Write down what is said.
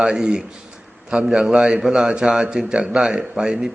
อีก ทำอย่างไรพระราชาจึงจักได้ไปนิพ